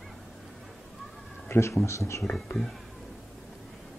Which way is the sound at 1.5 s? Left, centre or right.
Left.